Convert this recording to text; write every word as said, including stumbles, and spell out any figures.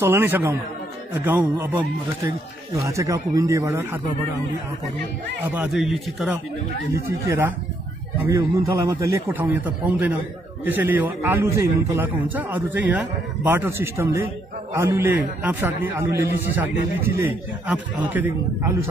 चलनै छ गाउँमा। गाउँ अब जस्तै यो हाँचेका कुबिन्डेबाट खार्पाबाट आउने आँपहरू, अब अझै लिची, तर लिची केरा अब यो मुन्थलामा त लेकको ठाउँ यहाँ त पाउँदैन, त्यसैले यो आलु चाहिँ मुन्थलाको हुन्छ। अरू चाहिँ यहाँ बाटर सिस्टमले आलुले आँप साट्ने, आलुले लिची साट्ने, लिचीले आँप के अरे आलु।